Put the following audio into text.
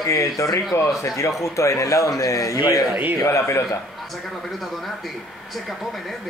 Que el Torrico se tiró justo en el lado donde iba la pelota. Sacar la pelota Donati. Se escapó Menéndez.